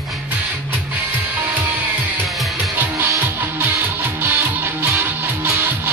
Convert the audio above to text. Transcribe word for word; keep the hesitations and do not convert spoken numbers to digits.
(no speech)